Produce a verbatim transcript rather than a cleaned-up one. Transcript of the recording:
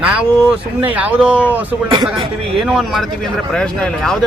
ನಾವು ಸುಮ್ಮನೆ ಯಾವುದೋ ಹಸುಗಳನ್ನ ತಗೊಂತೀವಿ, ಏನೋ ಒಂದು ಮಾಡ್ತೀವಿ ಅಂದ್ರೆ ಪ್ರಯೋಜನ ಇಲ್ಲ. ಯಾವುದೇ.